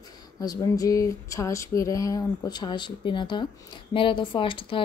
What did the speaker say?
Husband जी छाछ P रहे हैं, उनको छाछ पीना था। मेरा तो फास्ट था।